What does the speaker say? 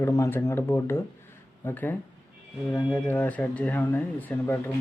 ఇక్కడ మంచం కూడా బోర్డు. ఓకే, ఈ విధంగా అయితే ఇలా సెట్ చేసామండి ఈ చిన్న బెడ్రూమ్.